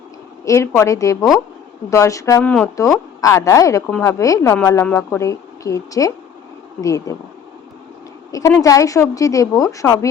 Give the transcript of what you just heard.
এরপরে দেব 10 গ্রাম মতো আদা, এরকমভাবে লম্বা লম্বা করে কেটে দিয়ে দেব। এখানে যাই সবজি দেব সবই।